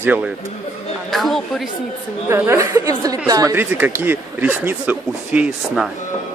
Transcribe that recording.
Делает. Хлопаю ресницами. Да, и взлетает. Посмотрите, какие ресницы у феи сна.